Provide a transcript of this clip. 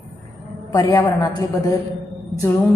पर्यावरणातले बदल जुळवून.